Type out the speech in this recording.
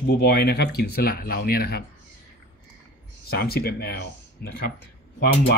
บูบอยนะครับกลิ่นสละเราเนี่ยนะครับ 30 ml นะครับความหวาน